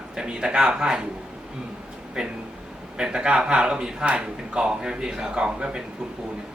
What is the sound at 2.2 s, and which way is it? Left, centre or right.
Speech, centre.